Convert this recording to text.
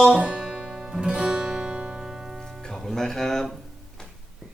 ขอบคุณมากครับ